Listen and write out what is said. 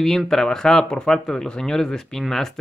Bien trabajada por parte de los señores de Spin Master.